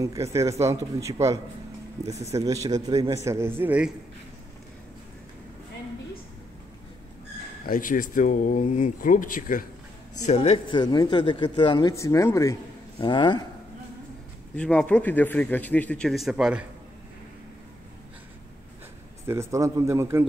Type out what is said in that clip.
Ăsta e restaurantul principal, unde se servesc cele trei mese ale zilei. Aici este un club, cică, select, nu intră decât anumiți membri. A? Nici mă apropii de frică, cine știe ce li se pare. Este restaurantul unde mâncăm.